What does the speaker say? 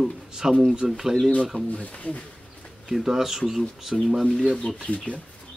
Samung chwng khlailai mankha mung hai. Kintu a sujuk chwng manliya, bo thwikha.